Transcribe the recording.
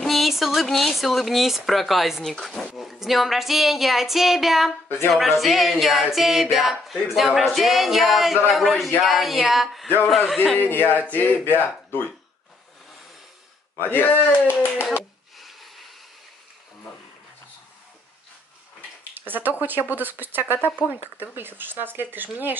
Улыбнись, улыбнись, улыбнись, проказник. С днем рождения тебя! С днем рождения тебя! С днем рождения, дорогой Яник! С днем рождения тебя! Дуй! Молодец! Зато хоть я буду спустя года помнить, как ты выглядел в 16 лет, ты же меняешь.